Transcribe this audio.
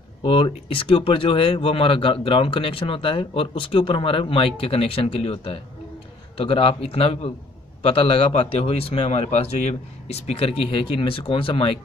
और इसके ऊपर जो है वो हमारा ग्राउंड कनेक्शन होता है और उसके ऊपर हमारा माइक के कनेक्शन के लिए होता है। तो अगर आप इतना भी पता लगा पाते हो इसमें हमारे पास जो ये स्पीकर की है कि इनमें से कौन सा माइक।